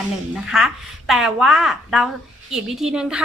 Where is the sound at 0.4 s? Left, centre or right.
Centre.